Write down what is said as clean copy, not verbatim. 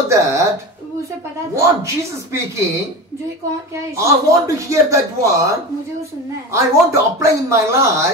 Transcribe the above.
That उसे पता था what Jesus speaking, जो कौन क्या यीशु I want to hear that one. मुझे वो सुनना है। I want to apply in my life.